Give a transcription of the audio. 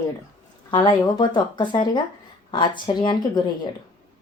అలా ఇవ్వబోతే ఒక్కసారిగా ఆశ్చర్యానికి గురయ్యాడు.